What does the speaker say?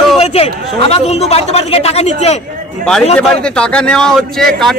আবার বন্ধু বাড়িতে বাড়িতে টাকা নিচ্ছে, বাড়িতে বাড়িতে টাকা নেওয়া হচ্ছে। কার্ড।